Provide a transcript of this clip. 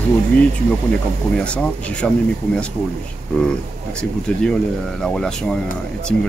Aujourd'hui, tu me connais comme commerçant, j'ai fermé mes commerces pour lui. Donc c'est pour te dire la relation intime.